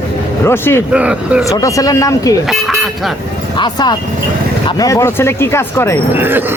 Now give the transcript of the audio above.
রশিদ। ছোট ছেলের নাম কি? আসাদ। আপনার বড় ছেলে কি কাজ করে?